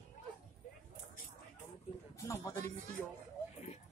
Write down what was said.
Kenapa tadi video?